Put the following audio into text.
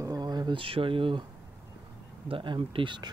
I will show you the empty street.